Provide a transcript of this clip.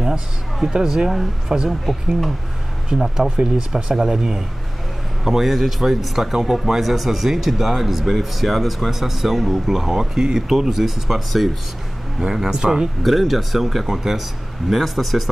Crianças e fazer um pouquinho de Natal feliz para essa galerinha aí. Amanhã a gente vai destacar um pouco mais essas entidades beneficiadas com essa ação do Hugo Larroque e todos esses parceiros, né? Nesta grande ação que acontece nesta sexta.